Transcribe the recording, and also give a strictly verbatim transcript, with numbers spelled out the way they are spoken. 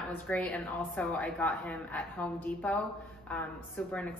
Was great, and also I got him at Home Depot, um, super inexpensive.